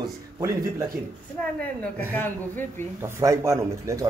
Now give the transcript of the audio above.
Pauline, vipi lakini? Sina neno kakangu, vipi? Tafurahi bwana, umetuleta.